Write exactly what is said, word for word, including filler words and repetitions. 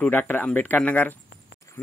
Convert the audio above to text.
To Doctor Ambedkar Nagar.